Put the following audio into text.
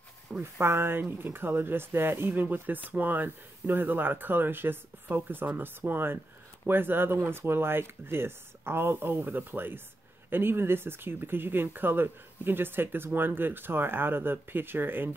Refine, you can color just that. Even with this swan, you know, it has a lot of color. It's just focus on the swan. Whereas the other ones were like this, all over the place. And even this is cute because you can color, you can just take this one guitar out of the picture and